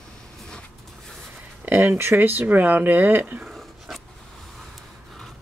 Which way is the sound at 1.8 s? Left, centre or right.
Right.